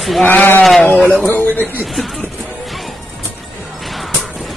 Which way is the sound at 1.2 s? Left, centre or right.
Left.